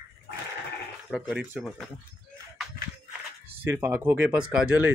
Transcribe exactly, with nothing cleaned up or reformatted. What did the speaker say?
थोड़ा करीब से बता दो। सिर्फ आंखों के पास काजल है।